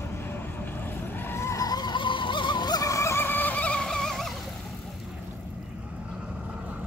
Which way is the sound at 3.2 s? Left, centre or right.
Left.